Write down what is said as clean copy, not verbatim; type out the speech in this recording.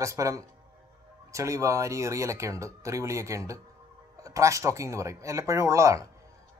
പരസ്പരം ചെളി വാരി എറിയലൊക്കെ ഉണ്ട്, തെറിവിളിയൊക്കെ ഉണ്ട്, ട്രാഷ് ടോക്കിംഗ് എന്ന് പറയും, എല്ലപ്പോഴും ഉള്ളതാണ്.